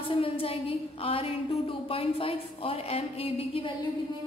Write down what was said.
से मिल जाएगी, R into 2.5 और MAB की वैल्यू कितनी?